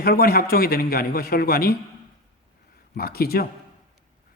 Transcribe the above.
혈관이 확장이 되는 게 아니고 혈관이 막히죠.